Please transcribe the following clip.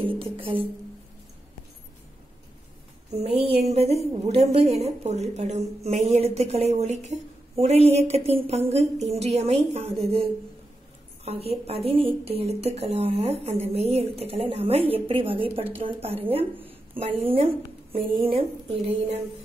எழுத்துக்கள். மெய் என்பது உடம்பு என பொருள்படும். மெய் எழுத்துக்களை ஒலிக்க உடல் இயக்கத்தின் பங்கு இன்றியமையாதது. ஆகிய 18 எழுத்துக்களாக அந்த மெய் எழுத்துக்களை நாம எப்படி வகைப்படுத்துறோம்னு பாருங்க. வல்லினம், மெல்லினம், இடையினம்.